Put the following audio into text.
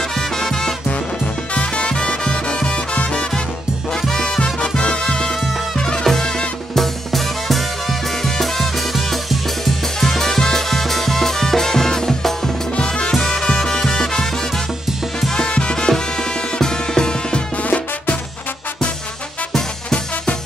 (no speech)